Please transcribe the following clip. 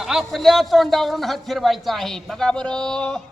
आपल्या तोंडावरून हात फिरवायचा आहे. बघा बरं.